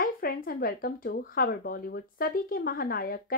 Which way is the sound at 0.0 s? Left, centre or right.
Left.